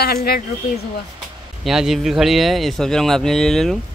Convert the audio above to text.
100 rupees हुआ। यहाँ jeep भी खड़ी है, ये सोच रहा हूँ मैं अपने लिए ले लूँ।